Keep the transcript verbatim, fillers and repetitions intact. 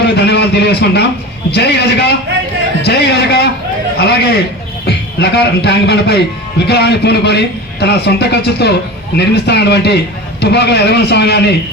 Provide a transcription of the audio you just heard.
ధన్యవాదాలు తెలియజేసుకుంటున్నాం. జై రజక, జై రజక. అలాగే లకారం ట్యాంక్ బండ్పై విగ్రహాన్ని పూనుకొని తన సొంత ఖర్చుతో నిర్మిస్తున్నటువంటి తుపాకుల ఎలవన స్వామి గారిని.